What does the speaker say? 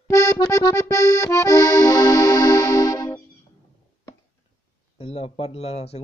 Es la segunda.